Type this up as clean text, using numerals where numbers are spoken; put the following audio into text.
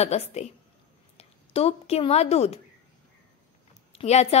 असते. तूप किंवा दूध याचा.